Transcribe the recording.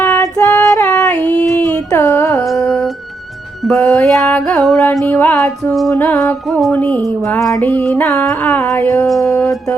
चराईत, बया गवळणी वाचून कुणी वाढीना आयत.